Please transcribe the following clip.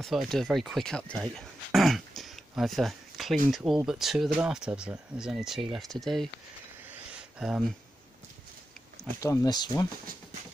I thought I'd do a very quick update. I've cleaned all but two of the bathtubs. There's only two left to do. I've done this one.